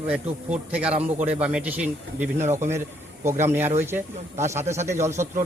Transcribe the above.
একটু ফুড থেকে আরম্ভ করে বা মেডিসিন বিভিন্ন রকমের প্রোগ্রাম নেওয়া রয়েছে। তার সাথে সাথে জলছত্র।